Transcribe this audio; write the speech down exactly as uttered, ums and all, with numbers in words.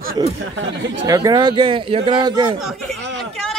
Yo creo que, yo creo que...